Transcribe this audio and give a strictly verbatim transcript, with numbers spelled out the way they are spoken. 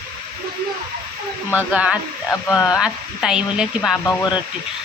मग आत आत ताई बोलल्या की बाबा ओरडतील.